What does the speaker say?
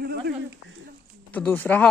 तो दूसरा।